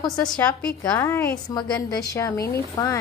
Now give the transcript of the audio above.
Ako sa Shopee, guys. Maganda siya, mini fan.